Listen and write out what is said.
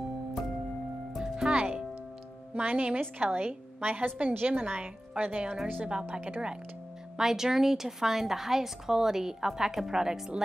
Hi, my name is Kelly. My husband Jim and I are the owners of Alpaca Direct. My journey to find the highest quality alpaca products led